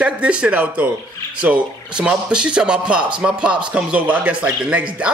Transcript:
Check this shit out though. So she tell my pops. My pops comes over, I guess like the next day.